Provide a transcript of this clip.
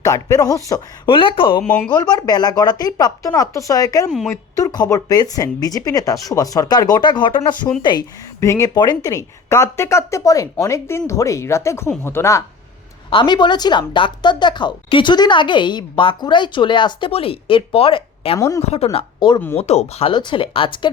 কাটবে রহস্য। উল্লেখ্য, মঙ্গলবার বেলা গড়াতেই প্রাক্তন আত্মসহায়কের মৃত্যুর খবর পেয়েছেন বিজেপি নেতা সুভাষ সরকার। গোটা ঘটনা শুনতেই ভেঙে পড়েন তিনি। কাঁদতে কাঁদতে বলেন, অনেক দিন ধরেই রাতে ঘুম হতো না। আমি বলেছিলাম ডাক্তার দেখাও। কিছুদিন আগেই বাঁকুড়ায় চলে আসতে বলি, এরপর এমন ঘটনা। ওর মতো ভালো ছেলে আজকের।